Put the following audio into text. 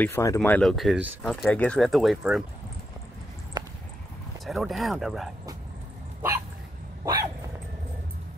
Find Milo, cause okay, I guess we have to wait for him. Settle down, all right.